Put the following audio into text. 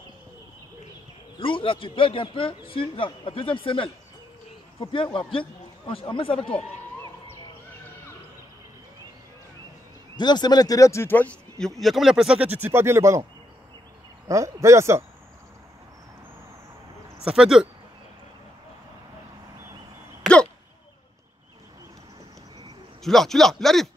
Lou, là, tu bugs un peu sur la deuxième semelle. Faut bien, on va bien, on met ça avec toi. Deuxième semelle intérieure, tu vois, il y a comme l'impression que tu ne tires pas bien le ballon. Hein? Veille à ça. Ça fait deux. Go! Tu l'as, il arrive.